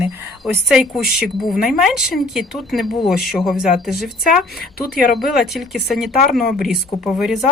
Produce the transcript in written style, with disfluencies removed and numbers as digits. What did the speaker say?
Ось цей кущик був найменшенький, тут не було з чого взяти живця. Тут я робила тільки санітарну обрізку, повирізала.